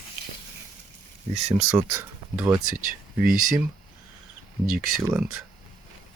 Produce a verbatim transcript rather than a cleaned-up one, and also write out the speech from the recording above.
вісімсот двадцять вісім Dixieland.